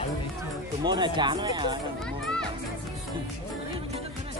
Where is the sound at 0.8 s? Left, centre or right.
Centre.